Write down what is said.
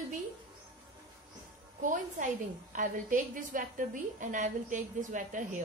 Be coinciding. I will take this vector B and I will take this vector here.